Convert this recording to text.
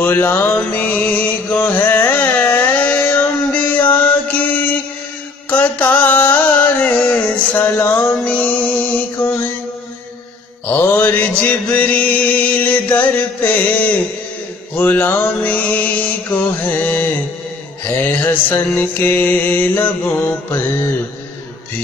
गुलामी को है अंबिया की कतारें सलामी को है, और जिब्रील दर पे गुलामी को है हसन के लबों पर।